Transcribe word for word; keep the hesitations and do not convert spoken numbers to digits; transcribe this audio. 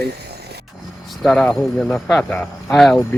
Стара глиняна хата. I'll be.